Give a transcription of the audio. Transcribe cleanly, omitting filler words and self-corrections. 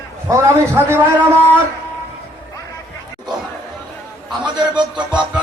সংগ্রামী সাথী ভাইয়ের আমার, আমাদের বক্তব্য আপনার।